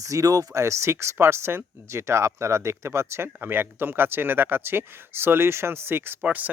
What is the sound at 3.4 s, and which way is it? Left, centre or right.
Speech, right.